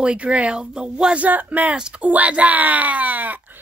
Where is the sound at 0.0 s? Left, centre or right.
Right.